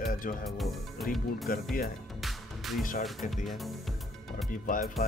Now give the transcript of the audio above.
जो है वो रीबूट कर दिया है, रीस्टार्ट कर दिया है और अभी वाईफाई।